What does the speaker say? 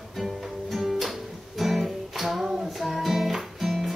ไม่เข้าใจ